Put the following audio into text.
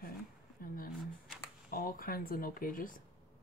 Okay, and then all kinds of note pages.